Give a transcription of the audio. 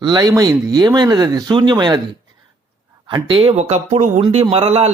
లయమైంది. ఏమైనది అది? శూన్యమైనది. అంటే ఒకప్పుడు ఉండి మరలా